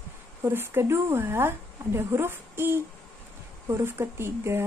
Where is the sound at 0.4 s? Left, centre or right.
Right.